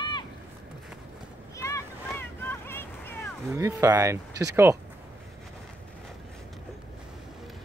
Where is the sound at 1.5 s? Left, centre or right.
Centre.